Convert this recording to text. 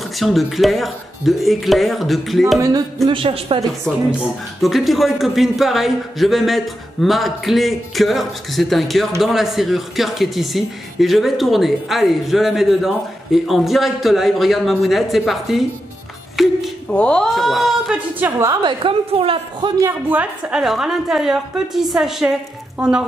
De clair, de éclair, de clé. Non mais ne cherche pas d'excuses. Donc les petits copains et copines, pareil, je vais mettre ma clé cœur, parce que c'est un cœur, dans la serrure cœur qui est ici, et je vais tourner. Allez, je la mets dedans, et en direct live, regarde ma mounette, c'est parti. Oh, tiroir. Petit tiroir, bah, comme pour la première boîte. Alors à l'intérieur, petit sachet en